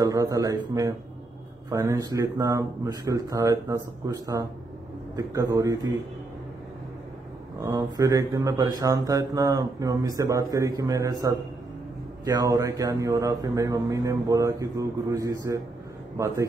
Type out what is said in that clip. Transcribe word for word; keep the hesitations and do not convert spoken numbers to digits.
चल रहा था लाइफ में, फाइनेंशियली इतना मुश्किल था, इतना सब कुछ था, दिक्कत हो रही थी। फिर एक दिन मैं परेशान था इतना, अपनी मम्मी से बात करी कि मेरे साथ क्या हो रहा है क्या नहीं हो रहा। फिर मेरी मम्मी ने बोला कि तू गुरुजी से बातें।